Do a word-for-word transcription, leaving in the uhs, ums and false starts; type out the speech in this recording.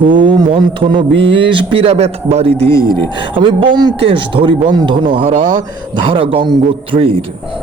মন্থন বিষ পীড়া ব্যথা বারিধির, আমি ব্যোমকেশ ধরি বন্ধন হারা ধারা গঙ্গোত্রীর।